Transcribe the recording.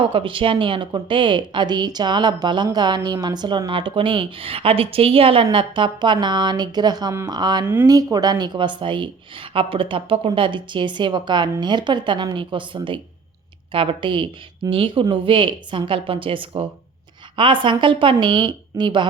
ఒక విషయాన్ని అనుకుంటే అది చాలా బలంగా నీ మనసులో నాటుకొని అది చెయ్యాలన్న తపన, నిగ్రహం అన్నీ కూడా నీకు వస్తాయి. అప్పుడు తప్పకుండా అది చేసే ఒక నేర్పరితనం నీకు వస్తుంది. కాబట్టి నీకు నువ్వే సంకల్పం చేసుకో. ఆ సంకల్పాన్ని నీ